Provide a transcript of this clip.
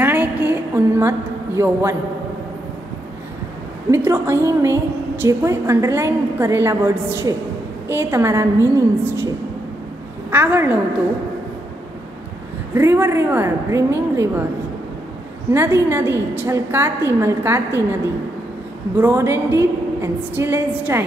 જાણે કે ઉન્મત્ત યૌવન. મિત્રો, અહીં મેં જે કોઈ અંડરલાઇન કરેલા વર્ડ્સ છે એ તમારા મિનિંગ્સ છે. આગળ લઉં તો river, river, brimming river, નદી નદી, છલકાતી મલકાતી નદી. Broad and deep and still as time.